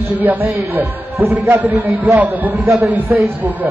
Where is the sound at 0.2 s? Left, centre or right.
Right.